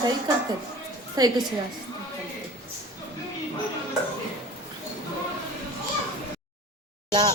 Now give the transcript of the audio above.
सई करते, सई कशी असते.